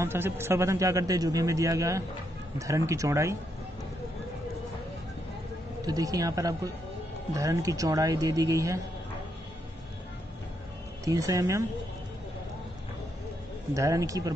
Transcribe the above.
हम सबसे सर्वप्रथम क्या करते हैं, जो भी हमें दिया गया है धरन की चौड़ाई, तो देखिए यहाँ पर आपको धरन की चौड़ाई दे दी गई है 300 mm। धरन की।